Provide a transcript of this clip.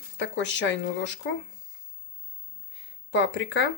Також чайну ложку, паприка.